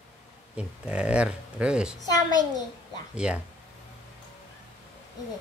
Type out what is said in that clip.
Pinter. Terus. Sama ini lah. Iya. Ini.